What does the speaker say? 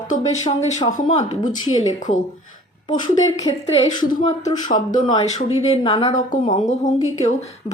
বক্তব্যের সঙ্গে সহমত? বুঝিয়ে লেখো। পশুদের ক্ষেত্রে শুধুমাত্র শব্দ নয়, শরীরের নানা রকম অঙ্গভঙ্গিকেও।